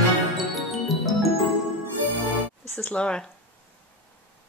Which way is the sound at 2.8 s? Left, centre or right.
Left.